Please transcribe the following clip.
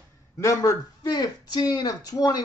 Numbered 15 of 20.